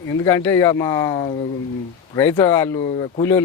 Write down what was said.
ఎందుకంటే ఇక మా రైతు వాళ్ళు కూలీలు.